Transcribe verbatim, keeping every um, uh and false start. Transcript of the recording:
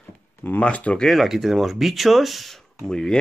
Más troquel, aquí tenemos bichos. Muy bien.